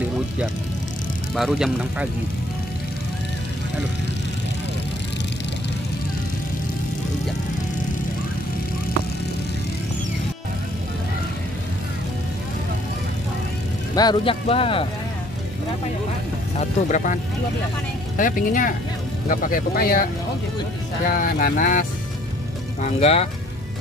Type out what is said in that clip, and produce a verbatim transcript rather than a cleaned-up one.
Rujak. Baru jam enam pagi. Aduh. Rujak. Bah, rujak, Bah. Berapa ya, Pak? Satu berapaan? dua belas. Saya pinginnya nggak pakai pepaya. Oh gitu, bisa. Ya, nanas, mangga.